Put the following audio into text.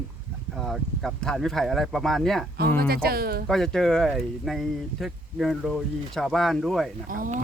กับถ่านไม้ไผ่อะไรประมาณเนี้ย อ๋อก็จะเจอ ก็จะเจอไอ้ในเทคโนโลยีชาวบ้านด้วยนะครับ อ๋อ